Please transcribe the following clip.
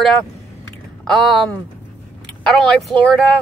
I don't like Florida.